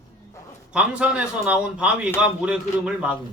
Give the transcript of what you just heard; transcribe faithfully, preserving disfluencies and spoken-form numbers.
광산에서 나온 바위가 물의 흐름을 막은.